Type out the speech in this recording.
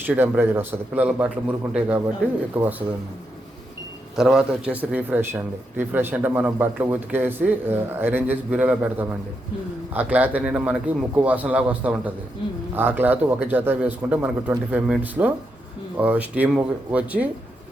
Temperature వస్తుంది. పిల్లల బట్టలు మురుకుంటాయి కాబట్టి ఎక్కువ వస్తుంది. తర్వాత వచ్చేసి రీఫ్రెష్ అండి. రీఫ్రెష్ అంటే మనం బట్టలు ఉతికేసి ఐరన్ చేసి బీరోలో పెడతామండి. ఆ క్లాత్ అనేది మనకి ముక్కు వాసనలాగా వస్తూ ఉంటుంది. ఆ క్లాత్ ఒక జత వేసుకుంటే మనకు 25 మినిట్స్లో స్టీమ్ వచ్చి.